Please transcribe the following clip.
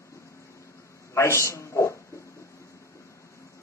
Naisingko.